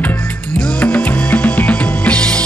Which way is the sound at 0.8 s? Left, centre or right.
Left.